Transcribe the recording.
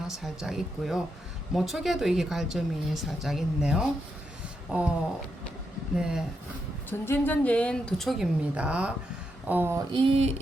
살짝 있고요. 모촉에도 이게 갈점이 살짝 있네요. 네, 전진전진 두 촉입니다. 이